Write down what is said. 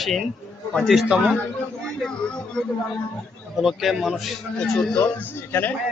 35তম উপলক্ষে মানুষ প্রচুর দল এখানে।